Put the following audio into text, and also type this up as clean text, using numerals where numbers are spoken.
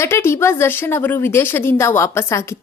ನಟ D boss Darshan ಅವರು ವಿದೇಶದಿಂದ ವಾಪಸ್ಸಾಗಿದ್ದಾರೆ.